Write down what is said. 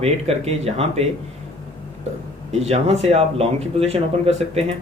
Wait करके यहाँ से आप लॉन्ग की पोजीशन ओपन कर सकते हैं।